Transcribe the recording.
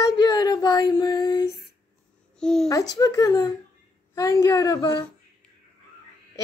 Bir arabaymış. Aç bakalım. Hangi araba?